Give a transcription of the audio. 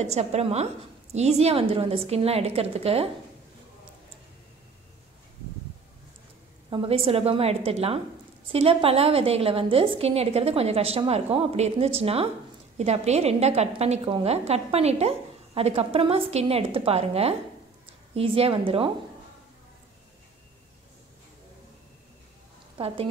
வச்ச அப்புறமா ஈஸியாக வந்துடும் அந்த ஸ்கின்லாம் எடுக்கிறதுக்கு. ரொம்பவே சுலபமாக எடுத்துடலாம். சில பலா விதைகளை வந்து ஸ்கின் எடுக்கிறது கொஞ்சம் கஷ்டமாக இருக்கும். அப்படி இருந்துச்சுன்னா இதை அப்படியே ரெண்டாக கட் பண்ணிக்கோங்க. கட் பண்ணிவிட்டு அதுக்கப்புறமா ஸ்கின் எடுத்து பாருங்கள், ஈஸியாக வந்துடும். பார்த்தீங்க.